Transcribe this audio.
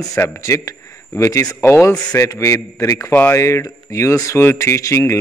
Subject, which is all set with the required useful teaching